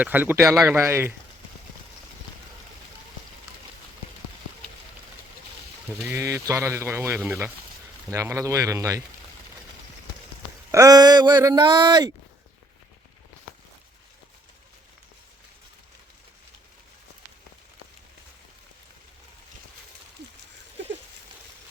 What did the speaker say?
खाली कुठे यायला लागलाय? अरे चोर आले बघा वैरणीला आणि आम्हालाच वैरण नाही. अय वैरण नाही.